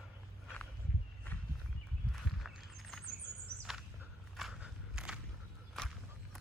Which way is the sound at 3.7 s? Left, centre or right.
Centre.